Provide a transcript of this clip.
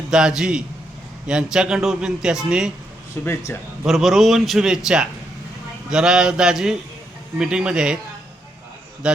दाजी यांच्याकडून पण त्यासनी शुभेच्छा. भरभरून शुभेच्छा. जरा दाजी मीटिंगमध्ये आहेत.